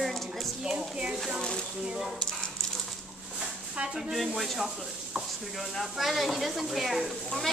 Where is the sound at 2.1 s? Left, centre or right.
Centre.